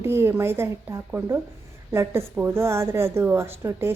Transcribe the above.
ಮೈದಾ ಹಿಟ್ಟು ಹಾಕ್ಕೊಂಡು ಲಟ್ಟಿಸ್ಬೋದು, ಆದರೆ ಅದು ಅಷ್ಟು ಟೇಸ್ಟ್.